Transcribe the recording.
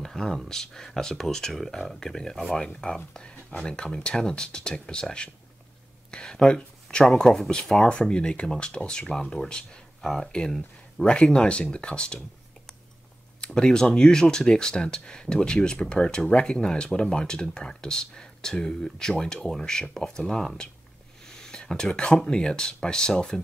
Hands, as opposed to allowing an incoming tenant to take possession. Now, Charman Crawford was far from unique amongst Ulster landlords in recognising the custom, but he was unusual to the extent to which he was prepared to recognise what amounted in practice to joint ownership of the land, and to accompany it by self-imposed